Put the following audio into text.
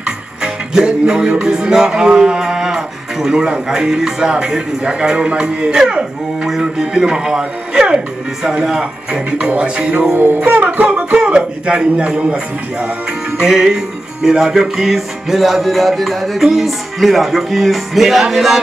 Get know your business. Tunula nkaliriza, baby njagala omanye. You will deep in my heart. Emisana, baby oba kiro. Koma, koma, koma. Bitalinnyayo nga sitya. Hey, me love your kiss. Me love you, love you, love your kiss. Me love your kiss. Me love you, love.